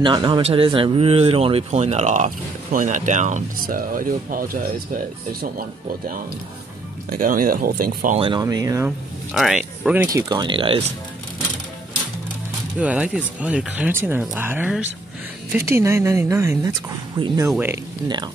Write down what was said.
Not know how much that is, and I really don't want to be pulling that off, pulling that down. So I do apologize, but I just don't want to pull it down. Like, I don't need that whole thing falling on me, you know? All right, we're going to keep going, you guys. Ooh, I like these. Oh, they're clearancing their ladders? $59.99. That's crazy. No way. No.